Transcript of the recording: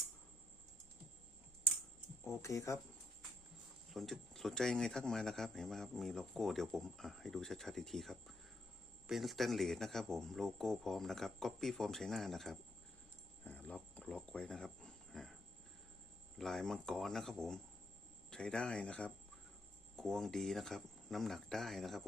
โอเคครับ สนใจยังไงทักมานะครับ เห็นไหมครับ มีโลโก้เดี๋ยวผมให้ดูชัดๆอีกทีครับ เป็นสแตนเลสนะครับผม โลโก้พร้อมนะครับ Copy from China นะครับ ล็อกไว้นะครับ ลายมังกรนะครับผม ใช้ได้นะครับ ควงดีนะครับ น้ำหนักได้นะครับ